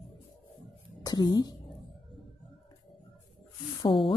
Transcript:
3, 4.